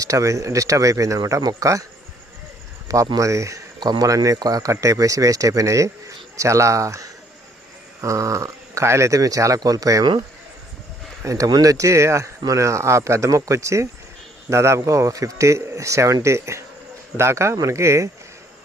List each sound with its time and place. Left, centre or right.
0.0 s speech: right
3.2 s speech: right
3.8 s speech: right
11.2 s speech: right